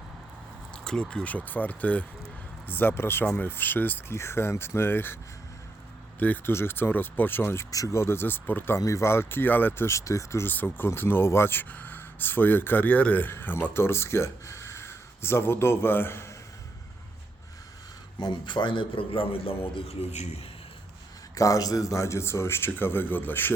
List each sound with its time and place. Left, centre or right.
0.7 s a sound: centre
1.1 s speech: centre
6.1 s speech: left
7.7 s speech: left
8.8 s speech: left
10.4 s speech: left
18.2 s a man's voice: left
21.3 s speech: left